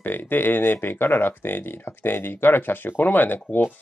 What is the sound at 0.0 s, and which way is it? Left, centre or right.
Speech, left.